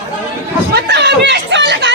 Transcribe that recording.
మొత్తం.